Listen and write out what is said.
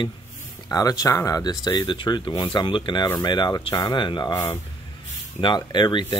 Out of China. I just tell you the truth. The ones I'm looking at are made out of China, and not everything.